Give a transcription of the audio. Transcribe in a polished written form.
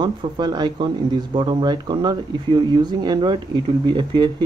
Profile icon in this bottom right corner. If you're using Android, it will be appear